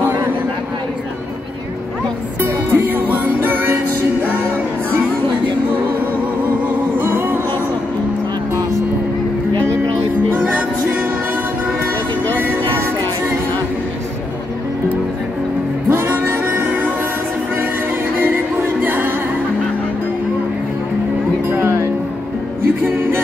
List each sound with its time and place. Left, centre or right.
2.4 s music: right
7.0 s music: right
10.3 s music: right
15.9 s music: right
18.2 s music: right
21.5 s music: right